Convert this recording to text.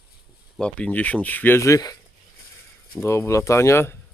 Ma 50 świeżych do oblatania.